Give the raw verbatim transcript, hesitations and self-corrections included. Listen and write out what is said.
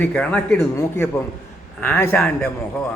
കണക്കിന് നോക്കിയപ്പം ആശാന്റെ മുഖം.